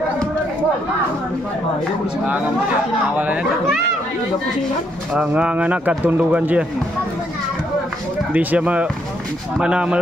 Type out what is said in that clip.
Nga na katundugan siya. Di siya manamal.